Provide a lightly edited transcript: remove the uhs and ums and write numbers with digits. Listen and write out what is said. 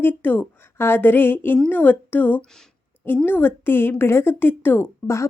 ಆದರೆ ಇನ್ನೂ ಒತ್ತಿ ಬೆಳಗುತ್ತಿತ್ತು.